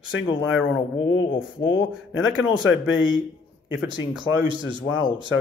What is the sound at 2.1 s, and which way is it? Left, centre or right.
A man's voice, left.